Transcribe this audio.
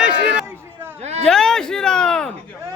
Jai Shriram.